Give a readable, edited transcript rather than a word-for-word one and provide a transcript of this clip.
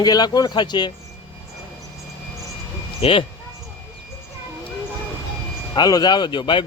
ગેલા કોણ ખાશે? હે, હાલો, જાવ દો, બાય.